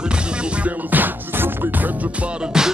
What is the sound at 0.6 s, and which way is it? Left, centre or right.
Music, right.